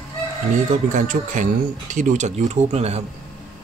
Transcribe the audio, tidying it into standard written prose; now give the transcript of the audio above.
อันนี้ก็เป็นการชุบแข็งที่ดูจาก YouTube นั่นแหละครับ